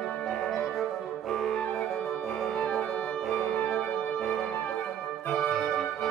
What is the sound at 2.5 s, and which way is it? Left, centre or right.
Music, left.